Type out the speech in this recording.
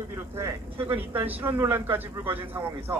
비롯해 최근 잇단 실언 논란까지 불거진 상황에서.